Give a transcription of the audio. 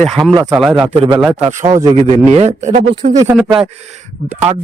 হামলা চালায় রাতের বেলায় তার সহযোগীদের নিয়ে। এটা বলছেন যে এখানে প্রায় 8